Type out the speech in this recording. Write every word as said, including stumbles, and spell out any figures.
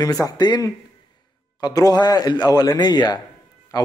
لمساحتين قدرها الأولانية.